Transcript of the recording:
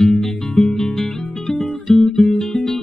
(no speech)